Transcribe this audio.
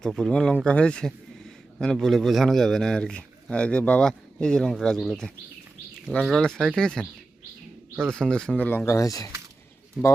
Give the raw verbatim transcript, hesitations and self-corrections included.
তো পরিমাণ লঙ্কা হয়েছে, মানে বলে বোঝানো যাবে না আর কি। আর এদিকে বাবা, এই যে লঙ্কা গাছগুলোতে লঙ্কাগুলো সাইজ দেখেছেন, কত সুন্দর সুন্দর লঙ্কা হয়েছে। বাবা।